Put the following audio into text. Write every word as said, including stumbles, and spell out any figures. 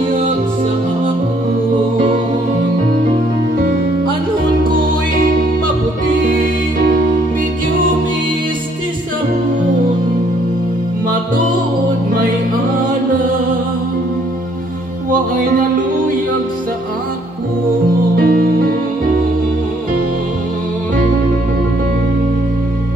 Sa akon. Anhon ko'y maputi, medyo mistisahon, matuod may alam, waay naluyag sa akon.